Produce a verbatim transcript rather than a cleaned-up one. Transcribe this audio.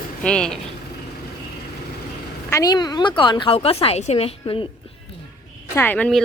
แหม อันนี้เมื่อก่อนเขาก็ใส่ใช่ไหมมัน ใช่ มันมี